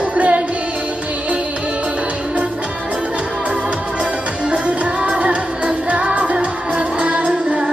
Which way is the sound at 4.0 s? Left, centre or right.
Right.